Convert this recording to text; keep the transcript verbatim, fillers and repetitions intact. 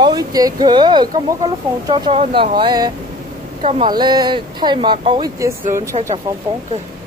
Ôi chị cứ có mỗi cái lúc phòng cho cho là hỏi cái mà lên thay mà có ít chị sớm thay cho phòng bóng cơ.